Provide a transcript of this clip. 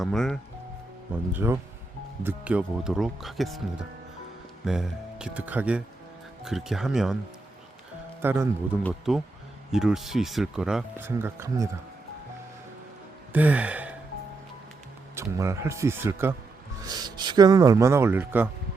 먼저 느껴보도록 하겠습니다. 네, 기특하게 그렇게 하면 다른 모든 것도 이룰 수 있을 거라 생각합니다. 네, 정말 할 수 있을까? 시간은 얼마나 걸릴까?